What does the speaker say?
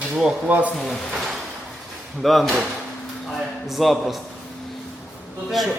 Вдвох клацнули. Да, Андрій? Запросто. Що?